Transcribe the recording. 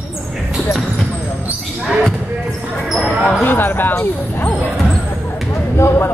Oh, he was out of bounds.